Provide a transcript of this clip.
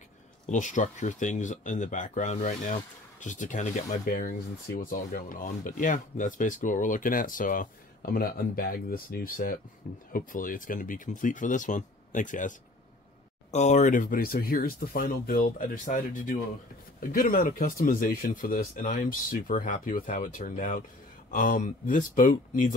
little structure things in the background right now, just to kind of get my bearings and see what's all going on. But yeah, that's basically what we're looking at. So I'm going to unbag this new set, and hopefully it's going to be complete for this one. Thanks, guys. Alright, everybody, so here's the final build. I decided to do a good amount of customization for this, and I am super happy with how it turned out. This boat needs